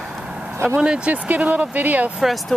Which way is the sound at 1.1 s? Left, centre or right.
Right.